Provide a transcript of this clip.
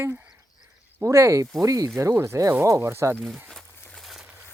પૂરેપૂરી જરૂર છે હો વરસાદની.